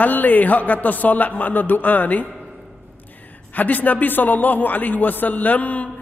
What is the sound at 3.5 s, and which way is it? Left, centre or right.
A man's voice, left.